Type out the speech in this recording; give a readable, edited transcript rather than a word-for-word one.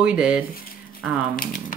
Um,